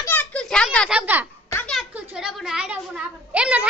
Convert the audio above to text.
থাকা থাকা। আগে হাত খুল, ছোড়াবো না, আইড়াবো না আবার। এমনি।